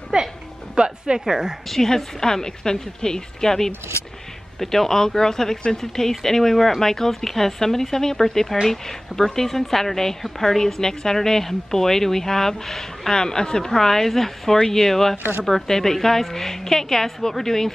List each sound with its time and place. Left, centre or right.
0.1 s speech: right
1.7 s speech: centre
13.1 s speech: left